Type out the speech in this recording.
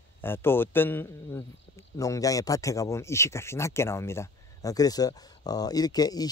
또 어떤 농장의 밭에 가보면 EC값이 낮게 나옵니다. 그래서 이렇게